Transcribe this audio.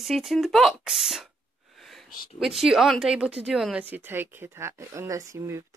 See it in the box, which you aren't able to do unless you take it out, unless you move.